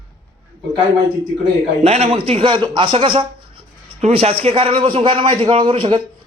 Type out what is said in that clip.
पण काय माहिती तिकडे आहे काही. नाही ना, मग ती काय असं कसं तुम्ही शासकीय कार्यालयात बसून काय नाही माहिती गोळा करू शकत?